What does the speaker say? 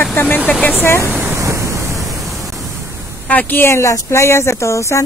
Exactamente qué sea. Aquí en las playas de Todos Santos.